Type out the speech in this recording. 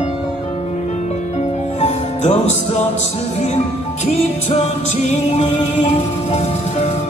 Those thoughts of you keep taunting me.